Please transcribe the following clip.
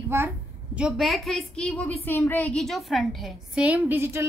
बार जो बैक है इसकी वो भी सेम रहेगी, जो फ्रंट है सेम डिजिटल।